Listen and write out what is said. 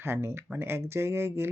মানে এক জায়গায় গেলে।